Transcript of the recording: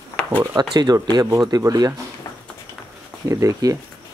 और अच्छी जोटी है, बहुत ही बढ़िया। ये देखिए।